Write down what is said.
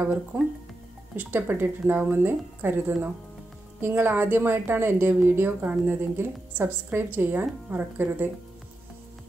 എല്ലാവർക്കും ഇഷ്ടപ്പെട്ടിട്ടുണ്ടാവുമെന്ന് കരുതുന്നു. നിങ്ങൾ ആദ്യമായിട്ടാണ് എന്റെ വീഡിയോ കാണുന്നതെങ്കിൽ സബ്സ്ക്രൈബ് ചെയ്യാൻ മറക്കരുത്.